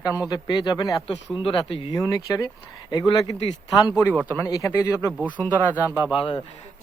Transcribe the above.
টাকার মধ্যে পেয়ে যাবেন এত সুন্দর এত ইউনিক শাড়ি। এগুলো কিন্তু স্থান পরিবর্তন, মানে এখান থেকে যদি আপনি বসুন্ধরা যান বা